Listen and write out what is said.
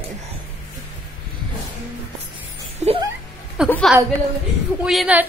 पागल हो गए। मुझे ना।